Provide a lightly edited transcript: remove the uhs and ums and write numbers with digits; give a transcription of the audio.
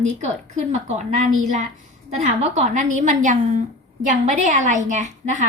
นี้เกิดขึ้นมาก่อนหน้านี้ละแต่ถามว่าก่อนหน้านี้มันยังไม่ได้อะไรไงนะคะ